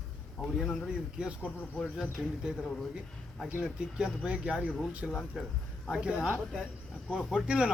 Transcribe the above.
ಅವ್ರು ಏನಂದ್ರೆ, ಇದು ಕೇಸ್ ಕೊಟ್ಬಿಟ್ಟು ಪೊಲೀಸ್ ತಿಂಡಿ ತೆಗಿತಾರೆ ಅವ್ರು ಹೋಗಿ. ಆಕಿನ ತಿಕ್ಕಿ ಅಂತ ಬೈಯಕ್ಕೆ ಯಾರಿಗೆ ರೂಲ್ಸ್ ಇಲ್ಲ ಅಂತ ಹೇಳಿ ಆಕಿನ ಕೊಟ್ಟಿಲ್ಲ.